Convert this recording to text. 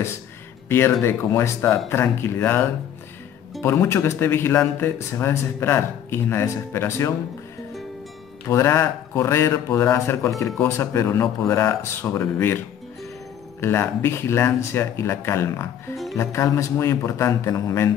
Pierde como esta tranquilidad. Por mucho que esté vigilante, se va a desesperar, y en la desesperación podrá correr, podrá hacer cualquier cosa, pero no podrá sobrevivir. La vigilancia y la calma. La calma es muy importante en los momentos.